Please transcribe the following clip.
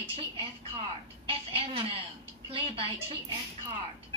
TF card. FM mode. Play by TF card.